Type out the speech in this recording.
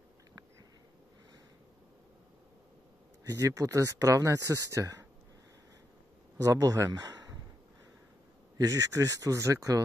Jdi po té správné cestě. Za Bohem. Ježíš Kristus řekl: